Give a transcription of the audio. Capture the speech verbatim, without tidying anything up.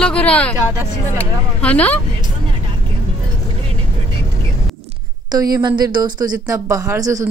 लग रहा है, ज्यादा सुंदर लग रहा है ना। तो ये मंदिर दोस्तों जितना बाहर से सुंदर।